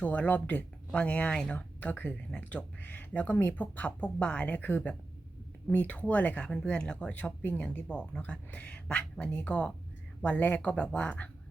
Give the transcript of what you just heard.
ทัวร์รอบดึกว่าง่ายๆเนาะก็คือนะจบ แล้วก็มีพวกผับพวกบาร์เนี่ยคือแบบ มีทั่วเลยค่ะเพื่อนๆ แล้วก็ช้อปปิ้งอย่างที่บอกเนาะค่ะไปวันนี้ก็ วันแรกก็แบบว่า